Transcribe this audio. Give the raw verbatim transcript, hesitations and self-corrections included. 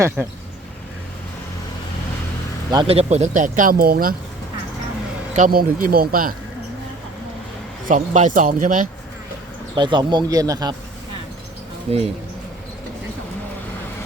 ร้านก็จะเปิดตั้งแต่เก้าโมงนะ ค่ะเก้าโมง เก้าโมงถึงกี่โมงป้า สองโมง สองบ่ายสองใช่ไหม บ่ายสองโมงเย็นนะครับ ค่ะ นี่ สองโมง